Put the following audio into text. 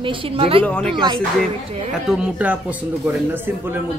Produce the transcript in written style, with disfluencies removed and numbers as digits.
যেগুলো অনেকে আছে যে এত মোটা পছন্দ করেন না, সিম্পলের মধ্যে।